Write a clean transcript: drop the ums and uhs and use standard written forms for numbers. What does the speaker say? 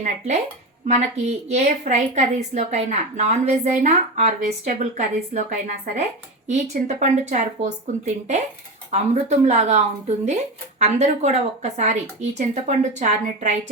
నట్లే మనకి ఏ fry కర్రీస్లోకైనా, non veg అయినా are vegetable కర్రీస్లోకైనా సరే ఈ చింతపండు చారు పోసుకుని తింటే అమృతంలాగా ఉంటుంది. అందరూ కూడా ఒక్కసారి ఈ చింతపండు చారుని ట్రై.